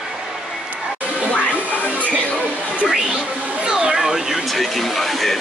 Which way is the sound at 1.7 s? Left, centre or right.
Left.